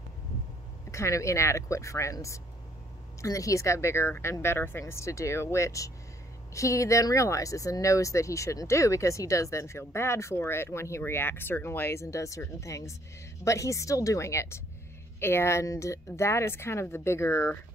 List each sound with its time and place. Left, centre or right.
0.9 s speech: left